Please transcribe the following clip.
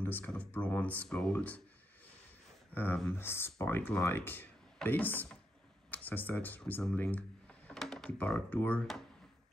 This kind of bronze gold spike-like base, as I said, resembling the Barad-dûr.